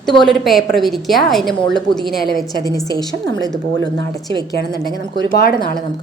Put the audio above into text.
ഇതുപോലൊരു പേപ്പർ വിരിക്കുക, അതിന്റെ മുകളിൽ പുതിന ഇല വെച്ചതിന് ശേഷം നമ്മൾ ഇതുപോലെ ഒന്ന് അടച്ച് വെക്കുകയാണെന്നുണ്ടെങ്കിൽ നമുക്ക് ഒരുപാട് നാൾ നമുക്ക്